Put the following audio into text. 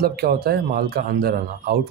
मतलब क्या होता है? माल का अंदर आना, आउट।